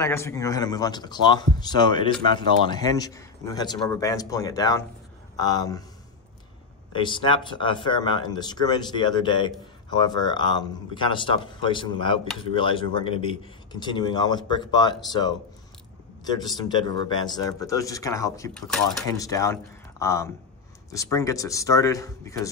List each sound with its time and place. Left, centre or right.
0.0 s speech: centre
6.9 s speech: centre
19.0 s speech: centre